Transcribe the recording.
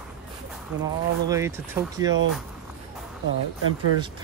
Going all the way to Tokyo, Emperor's